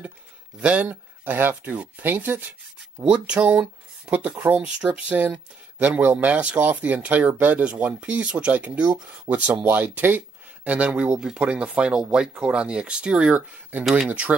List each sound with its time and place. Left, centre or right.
0.6 s speech: right
3.0 s speech: centre